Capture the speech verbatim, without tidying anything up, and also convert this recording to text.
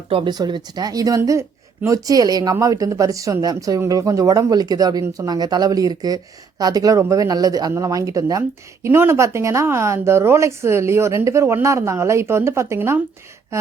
அப்படின்னு சொல்லி வச்சுட்டேன். இது வந்து நொச்சி இலை எங்கள் அம்மா வீட்டு வந்து பறிச்சுட்டு வந்தேன். ஸோ இவங்களுக்கு கொஞ்சம் உடம்பு வலிக்குது அப்படின்னு சொன்னாங்க, தலைவலி இருக்குது, அதுக்கெல்லாம் ரொம்பவே நல்லது, அதனால வாங்கிட்டு வந்தேன். இன்னொன்று பார்த்தீங்கன்னா இந்த ரோலெக்ஸ் லியோ ரெண்டு பேரும் ஒன்றா இருந்தாங்கல்ல, இப்போ வந்து பார்த்தீங்கன்னா.